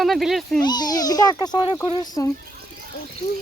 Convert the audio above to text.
Alabilirsin. Bir dakika sonra kurursun.